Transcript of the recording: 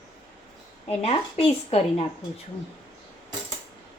એના પીસ કરી નાખું છું.